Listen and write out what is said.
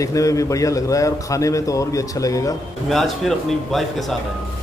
देखने में भी बढ़िया लग रहा है और खाने में तो और भी अच्छा लगेगा। मैं आज फिर अपनी वाइफ के साथ आया हूँ।